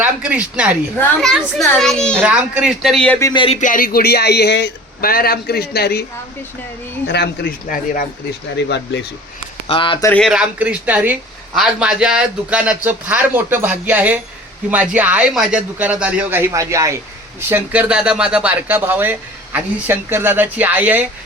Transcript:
रामकृष्ण हरी. रामकृष्ण हरी. रामकृष्ण हरी. ये भी मेरी प्यारी गुड़िया आई है. बाळा, Ramakrishna Hari. Ramakrishna Hari. Ramakrishna Hari, Ramakrishna Hari. God bless you. तर हे रामकृष्ण हरी. आज माझ्या दुकानाचं फार मोठं भाग्य आहे की माझी आई माझ्या दुकानात आली. हो का, ही माझी आई. शंकरदादा माझा बारका भाऊ आहे आणि ही शंकरदादाची आई आहे.